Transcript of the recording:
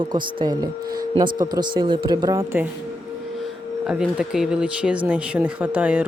Костелі. Нас попросили прибрати, а він такий величезний, що не вистачає.